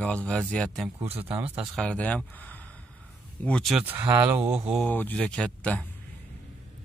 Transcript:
Hozir vaziyatni ham ko'rsatamiz. Tashqarida ham очередь hali, oho, juda katta.